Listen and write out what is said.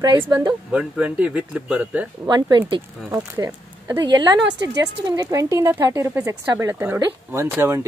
Price ಬಂದು 120 with lip ಬರುತ್ತೆ. 120. Okay, ಅದು ಎಲ್ಲಾನು ಅಷ್ಟೇ, ಜಸ್ಟ್ ನಿಮಗೆ 20 ಇಂದ 30 ರುಪೀಸ್ ಎಕ್ಸ್ಟ್ರಾ ಬೀಳುತ್ತೆ ನೋಡಿ. 170.